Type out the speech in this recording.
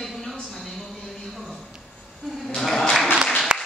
Who knows, my name will be Lily Holo.